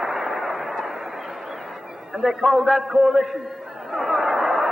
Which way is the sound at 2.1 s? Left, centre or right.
Centre.